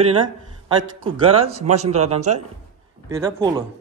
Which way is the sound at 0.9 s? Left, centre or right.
Centre.